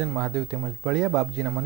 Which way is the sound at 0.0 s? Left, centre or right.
Centre.